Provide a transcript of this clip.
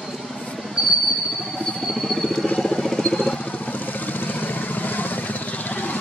(no speech)